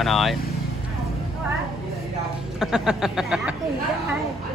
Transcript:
Nội.